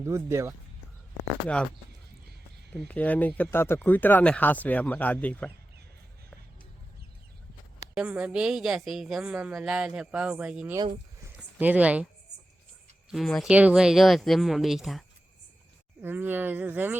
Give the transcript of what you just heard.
દૂધ દેવા આમ, કેમ કે એની કરતાં તો કૂતરાને હાસવે અમારા હાર્દિકભાઈ. જમવા બેસી જશે. જમવામાં લાલ છે પાવભાજી ને એવું. ને તો અહીંયા શેરુભાઈ જવા જમવા બેઠા. અમે હવે જમી.